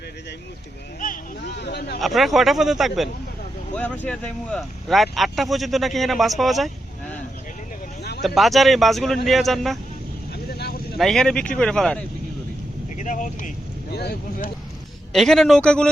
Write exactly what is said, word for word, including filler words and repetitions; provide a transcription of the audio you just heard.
আপনারা কয়টা পর্যন্ত থাকবেন? ওই আমরা শেয়ার যাই মুগা। রাত আটটা পর্যন্ত নাকি এখানে মাছ পাওয়া যায়? হ্যাঁ। তা বাজারে এই মাছগুলো নিয়ে যান না? না এখানে বিক্রি করে ফেলান? বিক্রি করি। এখানে নৌকাগুলো।